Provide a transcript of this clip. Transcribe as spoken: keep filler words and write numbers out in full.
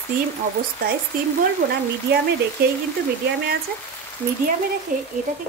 সিম অবস্থায়, সিম বলবো না, মিডিয়ামে রেখেই কিন্তু, মিডিয়ামে আছে, মিডিয়ামে রেখে এটাকে।